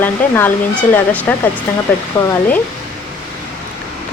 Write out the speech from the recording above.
అంటే 4 ఇంచులు ఎగస్ట్రా ఖచ్చితంగా పెట్టుకోవాలి.